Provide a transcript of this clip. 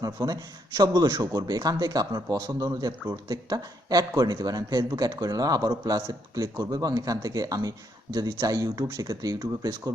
আপনার ফোনে সবগুলো শো করবে। এখান থেকে আপনার পছন্দ অনুযায়ী প্রত্যেকটা অ্যাড করে নিতে পারেন। আমি ফেসবুক অ্যাড করে নিলাম, আবারও প্লাসে ক্লিক করবো এবং এখান থেকে আমি যদি চাই ইউটিউব, সেক্ষেত্রে ইউটিউবে প্রেস করবো।